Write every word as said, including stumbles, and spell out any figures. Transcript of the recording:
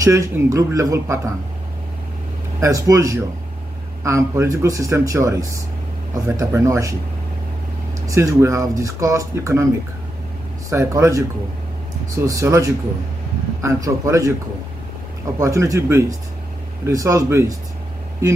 Change in group level pattern, exposure, and political system theories of entrepreneurship. Since we have discussed economic, psychological, sociological, anthropological, opportunity-based, resource-based,